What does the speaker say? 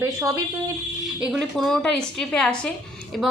সবই এগুলি 15টা স্ট্রিপে আসে এবং।